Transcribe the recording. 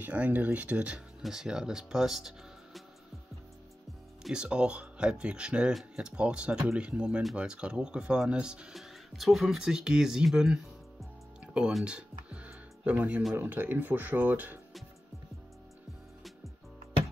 Eingerichtet, dass hier alles passt. Ist auch halbwegs schnell. Jetzt braucht es natürlich einen Moment, weil es gerade hochgefahren ist. 250 G7 und wenn man hier mal unter Info schaut,